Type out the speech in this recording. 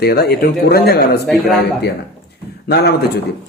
പ്രത്യേകത ഏറ്റവും കുറഞ്ഞ കാലം സ്പീക്കറായ വ്യക്തിയാണ്. നാലാമത്തെ ചോദ്യം.